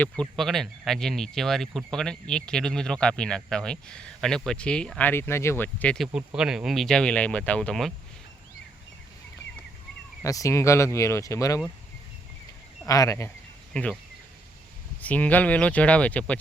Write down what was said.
ફૂટ પકડે ને, આ જે નીચેવાળી ફૂટ પકડે ને, એ ખેડૂત મિત્રો કાપી નાખતા હોય. અને પછી આ રીતના જે વચ્ચેથી ફૂટ પકડે ને, હું બીજા વેલાએ બતાવું તમને. આ સિંગલ જ વેલો છે, બરાબર? આ રહ્યા, જો સિંગલ વેલો ચડાવે છે પછી.